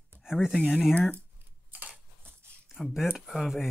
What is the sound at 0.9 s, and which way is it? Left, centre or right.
Speech, left.